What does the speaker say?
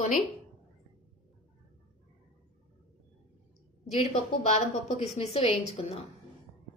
జీడిపప్పు, బాదం పప్పు, కిస్మిస్ వేయించుకుందాం.